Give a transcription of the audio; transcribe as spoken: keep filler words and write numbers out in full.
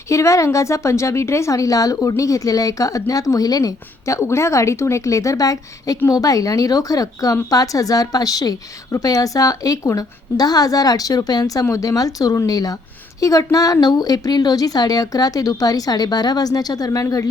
हिरव्या रंगाचा पंजाबी ड्रेस आणि लाल ओढणी घेतलेल्या एका अज्ञात महिलेने त्या उघड्या गाडीतून एक लेदर बॅग, एक मोबाईल आणि रोख रक्कम पाच हजार पाचशे रुपये असा एकूण दहा हजार आठशे रुपयांचा मुद्देमाल चोरून नेला. ही घटना नऊ एप्रिल रोजी साडे अकरा ते दुपारी साडेबारा वाजण्याच्या दरम्यान घडली.